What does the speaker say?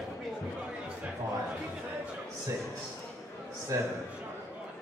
5, 6, 7.